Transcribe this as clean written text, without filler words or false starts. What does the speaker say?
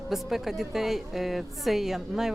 Безпека дітей це є.